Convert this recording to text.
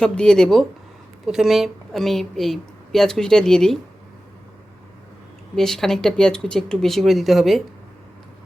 সব দিয়ে দেব। প্রথমে আমি এই পেঁয়াজ কুচিটা দিয়ে দিই। বেশ খানিকটা পেঁয়াজ কুচি একটু বেশি করে দিতে হবে।